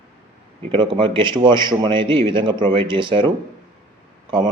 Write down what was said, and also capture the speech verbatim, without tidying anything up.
ఇక్కడ ఒక మన గెస్ట్ వాష్రూమ్ అనేది ఈ విధంగా ప్రొవైడ్ చేశారు. కామన్.